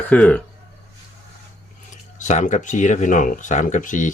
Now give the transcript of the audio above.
คือ 3 กับ 4นะพี่น้อง 3 กับ 4